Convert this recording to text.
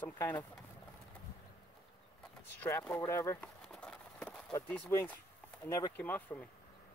Some kind of strap or whatever. But these wings never came off for me.